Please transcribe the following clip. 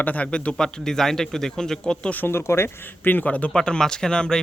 থাকবে। দোপাট্টার ডিজাইনটা একটু দেখুন যে কত সুন্দর করে প্রিন্ট করা। দোপাট্টার মাঝখানে আমরা এই